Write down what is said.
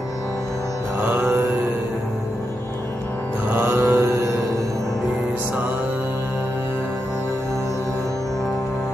Dha, dha, ni, sa.